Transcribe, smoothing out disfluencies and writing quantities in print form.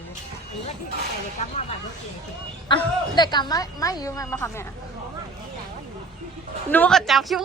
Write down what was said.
อ่ะเด็กกลับมาไม่อยู่ไหมมาค่ะแม่ หนูก็จับคิว